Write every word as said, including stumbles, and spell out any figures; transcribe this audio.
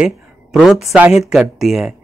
प्रोत्साहित करती है।